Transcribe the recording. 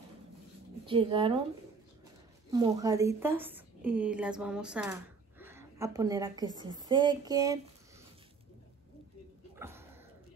Llegaron mojaditas y las vamos a poner a que se sequen.